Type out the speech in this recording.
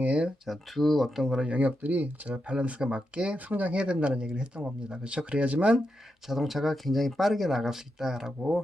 자, 두 어떤 그런 영역들이 잘 밸런스가 맞게 성장해야 된다는 얘기를 했던 겁니다. 그렇죠? 그래야지만 자동차가 굉장히 빠르게 나갈 수 있다라고.